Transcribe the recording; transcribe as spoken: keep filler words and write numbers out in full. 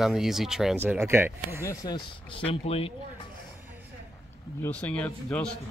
On the Easy Transit. Okay. So this is simply using it just.